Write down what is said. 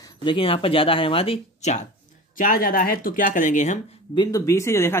देखिए यहाँ पर ज़्यादा है हमारी 4, 4 ज़्यादा है तो क्या करेंगे हम, बिंदु बी से जो रेखा।